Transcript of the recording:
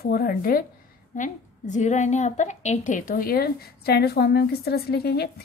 400 and 0 and यहाँ पर 8 है। तो ये स्टैंडर्ड फॉर्म में हम किस तरह से लिखेंगे?